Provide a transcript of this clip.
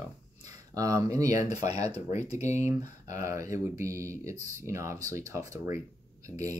In the end, if I had to rate the game, it would be, it's, you know, obviously tough to rate a game.